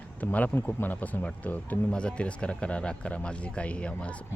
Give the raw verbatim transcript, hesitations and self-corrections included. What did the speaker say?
तर मला पण खूप मनापासून वाटतं. तुम्ही माझा तिरस्कार करा, राग करा, माझी काही.